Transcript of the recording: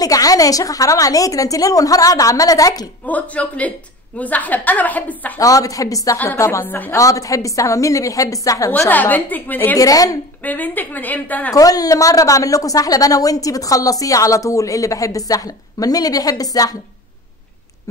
جعانة يا شيخه، حرام عليك، ده انت ليل ونهار قاعدة عماله تاكلي. و hot chocolate وسحلب، أنا بحب السحلب. آه بتحبي السحلب أنا بحب طبعا. السحلب. آه بتحبي السحلب، مين اللي بيحب السحلب ان شاء الله؟ وأنا بنتك من إمتى؟ الجيران. بنتك من إمتى أنا؟ كل مرة بعمل لكم سحلب أنا وانتي بتخلصيه على طول. إيه اللي بحب السحلب؟ امال مين اللي بيحب السحلب؟